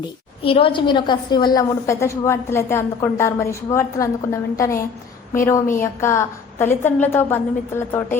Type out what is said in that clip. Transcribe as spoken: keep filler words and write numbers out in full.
ఈ రోజు మీరు ఒక స్త్రీ వల్ల మూడు పెద్ద శుభవార్తలు అయితే అందుకుంటారు. మరి శుభవార్తలు అందుకున్న వెంటనే మీరు మీ యొక్క తల్లిదండ్రులతో, బంధుమిత్రులతోటి.